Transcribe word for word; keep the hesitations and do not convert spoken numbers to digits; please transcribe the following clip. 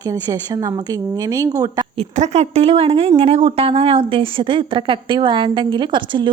ശേഷം നമുക്ക് ഇങ്ങനെയും കൂട്ടാം. ഇത്ര കട്ടിയിൽ വേണമെങ്കിൽ ഇങ്ങനെ കൂട്ടാമെന്നാണ് ഞാൻ ഉദ്ദേശിച്ചത്. ഇത്ര കട്ടി വേണ്ടെങ്കിൽ കുറച്ച്.